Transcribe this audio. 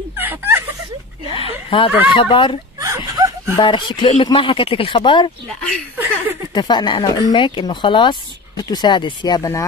هذا الخبر امبارح، شكله أمك ما حكت لك الخبر؟ لا. اتفقنا أنا وأمك انه خلاص صرتوا سادس يا بنات.